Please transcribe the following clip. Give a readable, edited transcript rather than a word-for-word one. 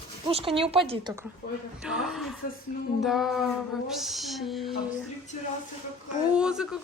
Лушка, не упади только. Ой, как пахнет сосной. Да, вообще. А посмотри, терраса какая. Боже, как.